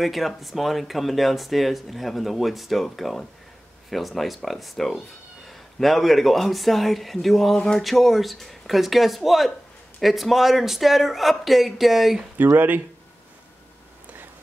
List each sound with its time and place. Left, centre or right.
0.0 s speech: centre
7.5 s a sound: centre
7.8 s speech: centre
12.5 s speech: right